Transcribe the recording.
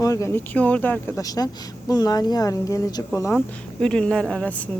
Organik yoğurdu arkadaşlar. Bunlar yarın gelecek olan ürünler arasında.